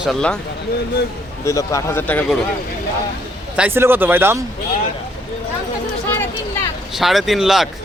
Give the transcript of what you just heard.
ইনশাল্লাহ 2,08,000 টাকা গরু। চাইছিল কত ভাই দাম? 3.5 লাখ।